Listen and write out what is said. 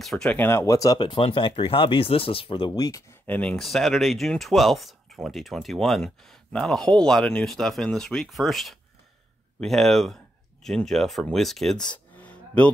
Thanks for checking out what's up at Fun Factory Hobbies. This is for the week ending Saturday, June 12th, 2021. Not a whole lot of new stuff in this week. First, we have Jinja from WizKids. Build